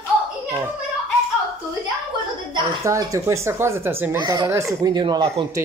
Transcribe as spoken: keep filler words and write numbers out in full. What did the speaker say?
Oh, il mio Oh. numero è otto, vediamo quello che dà. Intanto questa cosa te la sei inventata adesso, quindi io non la conteggio.